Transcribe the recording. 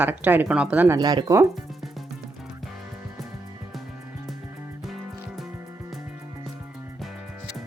கரெக்டாக இருக்கணும், அப்போ தான் நல்லாயிருக்கும்.